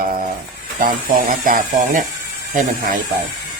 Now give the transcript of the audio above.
ตามฟองอากาศฟองเนี่ยให้มันหายไป